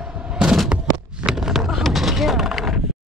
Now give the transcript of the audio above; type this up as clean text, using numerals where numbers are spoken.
Oh my god.